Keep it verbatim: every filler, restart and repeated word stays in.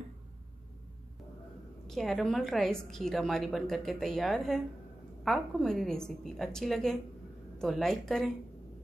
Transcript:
Caramel rice खीर हमारी बन करके तैयार है। आपको मेरी रेसिपी अच्छी लगे तो लाइक करें।